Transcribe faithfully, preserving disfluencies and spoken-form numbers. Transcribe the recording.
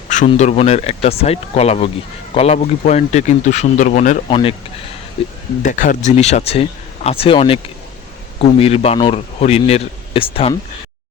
সুন্দরবনের একটা সাইট কলাবগি। কলাবগি পয়েন্টে কিন্তু সুন্দরবনের অনেক দেখার জিনিস আছে, আছে অনেক কুমির, বানর, হরিণের স্থান।